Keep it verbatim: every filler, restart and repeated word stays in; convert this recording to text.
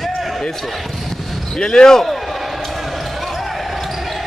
Eso. Bien, Leo.